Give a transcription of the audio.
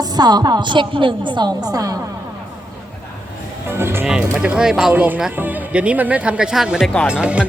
สอบเช็ค1 2 3 นี่มันจะค่อยเบาลงนะ เดี๋ยวนี้มันไม่ทำกระชากเหมือนแต่ก่อนเนาะมัน